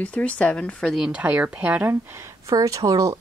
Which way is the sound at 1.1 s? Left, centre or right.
Centre.